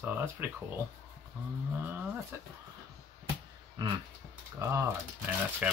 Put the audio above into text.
So that's pretty cool. That's it. God, man, that